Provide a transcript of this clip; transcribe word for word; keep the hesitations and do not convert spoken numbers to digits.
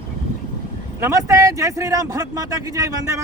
నమస్తే, జై శ్రీరామ్, భరత్ మాతాకి జై, వందే.